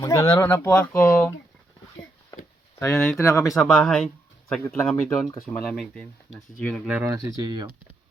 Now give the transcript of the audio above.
Maglalaro na po ako. So, ayun, nandito na kami sa bahay. Saglit lang kami doon kasi malamig din. Na si Gio, naglaro na si Gio.